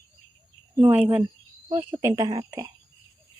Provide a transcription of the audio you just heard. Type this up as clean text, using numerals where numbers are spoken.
หน่วยเพิ่น โอ้ย คือเป็นตาฮักแท้